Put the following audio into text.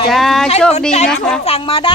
จ้า โชคดีนะคะ สั่งมาได้